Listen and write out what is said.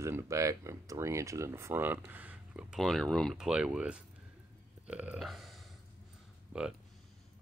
In the back, maybe 3 inches in the front. Got plenty of room to play with. But